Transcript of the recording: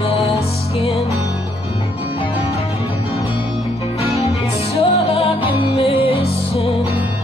My skin. It's all I've been missing.